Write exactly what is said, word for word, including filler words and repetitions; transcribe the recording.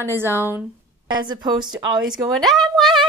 On his own, as opposed to always going, I want.